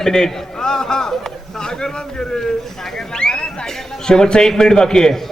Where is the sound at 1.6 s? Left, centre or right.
Centre.